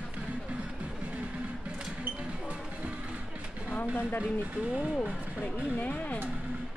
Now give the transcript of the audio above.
Oh, ang ganda rin nito. Pre-ine.